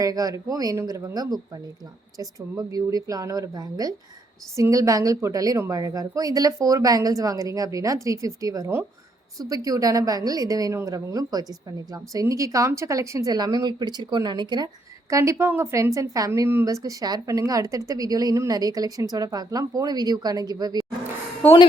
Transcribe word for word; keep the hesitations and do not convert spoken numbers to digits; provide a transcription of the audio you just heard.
அழகாக இருக்கும். வேணுங்கிறவங்க புக் பண்ணிக்கலாம். ஜஸ்ட் ரொம்ப பியூட்டிஃபுல்லான ஒரு bangle. Single bangle போட்டாலே ரொம்ப அழகாக இருக்கும். இதில் ஃபோர் பேங்கிள்ஸ் வாங்குறீங்க அப்படின்னா த்ரீ ஃபிஃப்டி வரும். சூப்பர் க்யூட்டான பேங்கிள். இது வேணுங்கிறவங்களும் பர்ச்சேஸ் பண்ணிக்கலாம். ஸோ இன்றைக்கி காமிச்ச கலெக்ஷன்ஸ் எல்லாமே உங்களுக்கு பிடிச்சிருக்கும்னு நினைக்கிறேன். கண்டிப்பாக உங்கள் friends and family மெம்பர்ஸ்க்கு ஷேர் பண்ணுங்கள். அடுத்தடுத்த வீடியோவில் இன்னும் நிறைய கலெக்ஷன்ஸோட பார்க்கலாம். போன வீடியோக்கான கிவ் போன.